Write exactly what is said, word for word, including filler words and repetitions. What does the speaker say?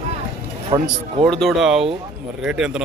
Friends, కోడిదూడ ఆవు మరి rate ఎంత?